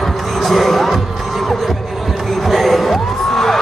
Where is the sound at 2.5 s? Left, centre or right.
Centre.